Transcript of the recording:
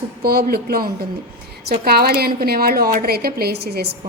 Superb లుక్లో ఉంటుంది. So కావాలి అనుకునే వాళ్ళు ఆర్డర్ అయితే ప్లేస్ చేసేసుకోండి.